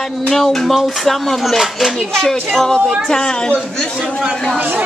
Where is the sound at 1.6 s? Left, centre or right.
Centre.